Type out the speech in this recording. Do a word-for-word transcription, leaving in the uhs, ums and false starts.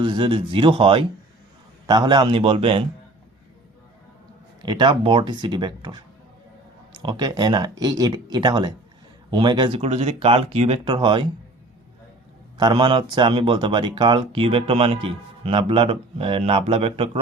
যদি জিরো হয়, তাহলে আপনি বলবেন এটা ভর্টিসিটি ভেক্টর। ওকে, এ না, এই এ- এটা হলে omega is equal যদি curl Q vector হয়, তার মানে হচ্ছে আমি বলতে পারি curl Q vector মানে কি? নাবলা নাবলা ভেক্টর।